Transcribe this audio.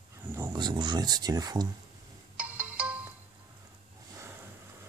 Долго загружается телефон.